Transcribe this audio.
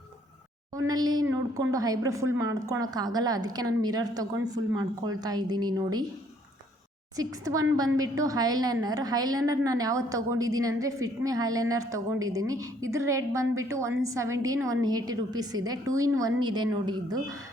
ಫೋನಲ್ಲಿ ನೋಡಿಕೊಂಡು eyebrow full ಮಾಡ್ಕೊಳಕ್ಕಾಗಲ್ಲ, ಅದಕ್ಕೆ ನಾನು ಮಿರರ್ ತೊಗೊಂಡು ಫುಲ್ ಮಾಡ್ಕೊಳ್ತಾ ಇದ್ದೀನಿ ನೋಡಿ. ಸಿಕ್ಸ್ತ್ ಒನ್ ಬಂದುಬಿಟ್ಟು ಐಲೈನರ್. ಐಲೈನರ್ ನಾನು ಯಾವತ್ತು ತೊಗೊಂಡಿದ್ದೀನಿ ಅಂದರೆ ಫಿಟ್ಮಿ ಐಲೈನರ್ ತೊಗೊಂಡಿದ್ದೀನಿ. ಇದ್ರ ರೇಟ್ ಬಂದುಬಿಟ್ಟು 117, 180 ರುಪೀಸ್ ಇದೆ. 2 ಇನ್ 1 ಇದೆ ನೋಡಿ ಇದು.